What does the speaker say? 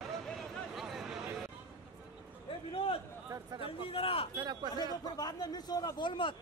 ए Vinod sir जल्दी जरा sir आपका तो फिर बाद में मिस होगा, बोल मत।